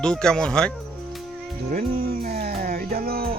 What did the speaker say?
মধু কেমন হয়? ধরেন এটা হলো।